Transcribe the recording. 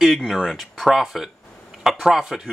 Ignorant prophet. A prophet who